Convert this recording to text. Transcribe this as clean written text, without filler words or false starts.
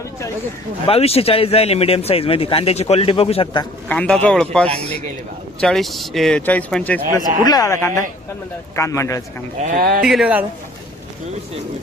2240 जाईल medium size मध्ये. कांद्याची क्वालिटी बघू शकता. कांदा जवळपास 40 40 45 प्लस. कुठला दादा कांदा? कान मंडळाचा कांदा. किती गेले हो दादा?